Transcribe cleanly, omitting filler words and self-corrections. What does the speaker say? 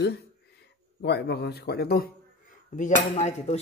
Gọi cho tôi. Video hôm nay thì tôi.